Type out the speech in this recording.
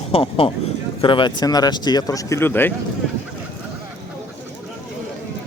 Хо-хо. В креветці нарешті є трошки людей.